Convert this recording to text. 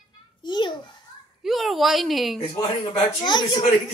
You. You are whining. He's whining about you. Is what he's